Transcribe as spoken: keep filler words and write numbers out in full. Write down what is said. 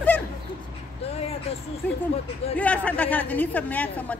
Ăia de sus, Păi cum? Eu așa, dacă ar veni să-mi ia să mă